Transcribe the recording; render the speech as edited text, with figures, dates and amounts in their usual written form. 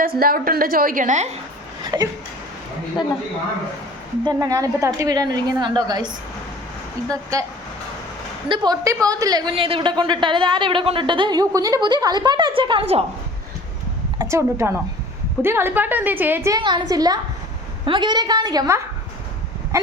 Doubt ഉണ്ട് ചോദിക്കണേ. അയ്യോ, ഇതെന്നാ ഞാനിപ്പോൾ തട്ടി വീഴാൻ ഒരുങ്ങിയെന്ന് കണ്ടോ ഗൈസ്? ഇതൊക്കെ ഇത് പൊട്ടി പോകത്തില്ലേ കുഞ്ഞെ? ഇത് ഇവിടെ കൊണ്ടിട്ടാൽ? ഇത് ആരാ ഇവിടെ കൊണ്ടിട്ടത്? അയ്യോ, കുഞ്ഞിന്റെ പുതിയ കളിപ്പാട്ട് അച്ഛൻ കാണിച്ചോ? അച്ഛൻ കൊണ്ടിട്ടാണോ പുതിയ കളിപ്പാട്ട്? എന്തേ ചേച്ചിയും കാണിച്ചില്ല? നമുക്കിവരെ കാണിക്കാം, വാ.